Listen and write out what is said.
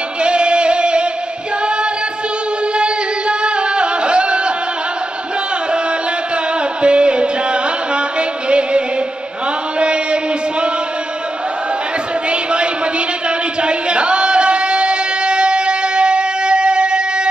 या रसूल अल्लाह नारा लगाते जाएंगे, नारे रिसालत। ऐसे नहीं भाई, मदीने जानी चाहिए। नारे।